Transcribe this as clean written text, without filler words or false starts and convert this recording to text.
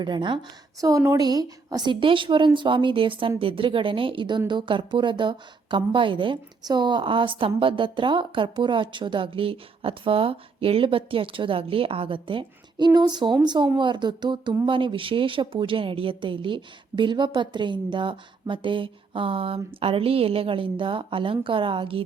ಬಿಡೋಣ. ಸೊ ನೋಡಿ, ಸಿದ್ದೇಶ್ವರನ್ ಸ್ವಾಮಿ ದೇವಸ್ಥಾನದ ಎದುರುಗಡೆನೆ ಇದೊಂದು ಕರ್ಪೂರದ ಕಂಬ ಇದೆ. ಸೊ ಆ ಸ್ತಂಭದ ಹತ್ರ ಕರ್ಪೂರ ಹಚ್ಚೋದಾಗಲಿ ಅಥವಾ ಎಳ್ಳು ಬತ್ತಿ ಹಚ್ಚೋದಾಗಲಿ ಆಗತ್ತೆ. ಇನ್ನು ಸೋಮವಾರದೊತ್ತು ತುಂಬಾ ವಿಶೇಷ ಪೂಜೆ ನಡೆಯುತ್ತೆ ಇಲ್ಲಿ. ಬಿಲ್ವಪತ್ರೆಯಿಂದ ಮತ್ತು ಅರಳಿ ಎಲೆಗಳಿಂದ ಅಲಂಕಾರ ಆಗಿ.